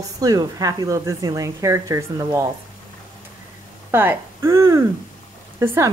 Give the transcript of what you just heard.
Slew of happy little Disneyland characters in the walls. But this time